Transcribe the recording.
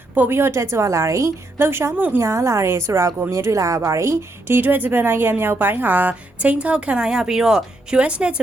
ပိုပြီးတော့တက်ကြွလာတယ်။လှုပ်ရှားမှုများလာတယ်ဆိုတာကိုမြင်တွေ့လာရပါတယ်။ဒီအတွက်ဂျပန်နိုင်ငံမြောက်ပိုင်းဟာခြိမ်းခြောက်ခံလာရပြီးတော့ US နဲ့